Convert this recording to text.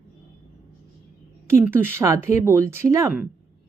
কিন্তু সাধে বলছিলাম।